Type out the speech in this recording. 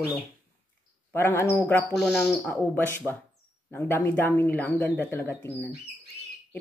Parang ano, grapulo ng ubas ba? Ang dami-dami nila. Ang ganda talaga tingnan.